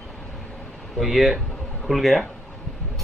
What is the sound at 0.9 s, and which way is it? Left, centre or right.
Speech, centre.